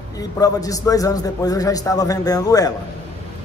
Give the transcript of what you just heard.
E prova disso, 2 anos depois eu já estava vendendo ela.